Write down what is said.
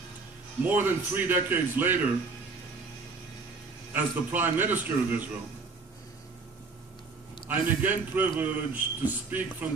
More than 3 decades later, as the Prime Minister of Israel, I am again privileged to speak from